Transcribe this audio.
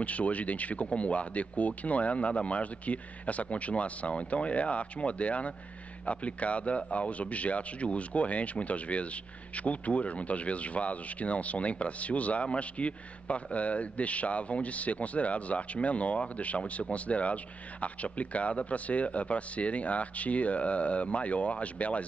Muitos hoje identificam como Art Deco, que não é nada mais do que essa continuação. Então é a arte moderna aplicada aos objetos de uso corrente, muitas vezes esculturas, muitas vezes vasos que não são nem para se usar, mas que deixavam de ser considerados arte menor, deixavam de ser considerados arte aplicada para serem arte maior, as belas.